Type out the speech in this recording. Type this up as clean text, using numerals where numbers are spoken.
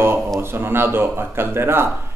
Sono nato a Calderà.